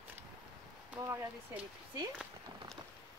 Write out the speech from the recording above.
Bon, on va regarder si elle est pucée.